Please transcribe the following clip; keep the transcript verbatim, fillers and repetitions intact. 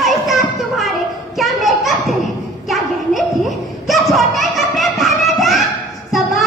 साथ तुम्हारे क्या मेकअप थे, क्या गहने थे, क्या छोटे कपड़े पहने थे। सवाल।